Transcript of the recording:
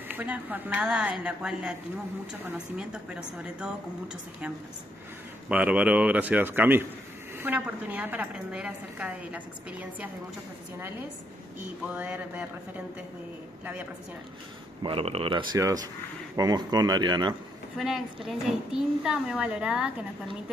Fue una jornada en la cual adquirimos muchos conocimientos, pero sobre todo con muchos ejemplos. Bárbaro, gracias, Cami. Fue una oportunidad para aprender acerca de las experiencias de muchos profesionales y poder ver referentes de la vida profesional. Bárbaro, gracias. Vamos con Ariana. Fue una experiencia distinta, muy valorada, que nos permite